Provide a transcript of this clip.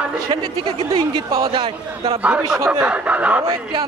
সেটি থেকে কিন্তু ইঙ্গিত পাওয়া যায় তারা ভবিষ্যতে বড় একটি।